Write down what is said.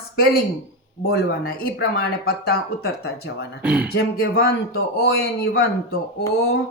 Spelling બોલવાના, એ પ્રમાણે પત્તા ઉતરતા જવાના. જેમ કે વન તો ONE one, તો ઓ.